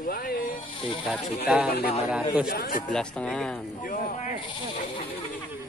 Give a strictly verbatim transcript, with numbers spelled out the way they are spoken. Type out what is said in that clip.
Tiga juta lima ratus tujuh belas setengah.